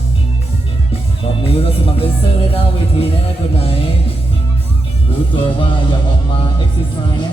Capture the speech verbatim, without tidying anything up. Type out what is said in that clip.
รอบนี้เราสมัครแดนเซอร์ได้หน้าเวทีนะคนไหน รู้ตัวว่าอยากออกมาเอ็กซ์ไซส์นะ